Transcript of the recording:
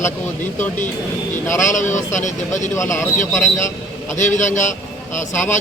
వాళ్ళకు దీంతో ఈ నరాల వ్యవస్థ అనేది దెబ్బతిని వాళ్ళ ఆరోగ్యపరంగా, అదేవిధంగా సామాజిక.